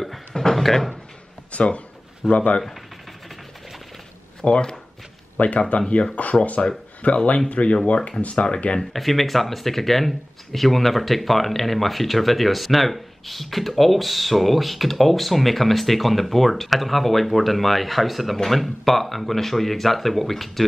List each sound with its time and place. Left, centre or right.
0.3 s a sound: centre
0.6 s speech: centre
1.5 s speech: left
2.2 s speech: centre
4.5 s speech: left
5.4 s speech: left
5.8 s speech: left
8.9 s speech: centre